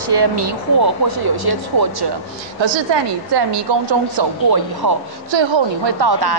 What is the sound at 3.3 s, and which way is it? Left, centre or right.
Speech, right.